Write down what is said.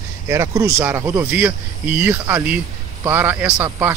Era cruzar a rodovia e ir ali para essa parte.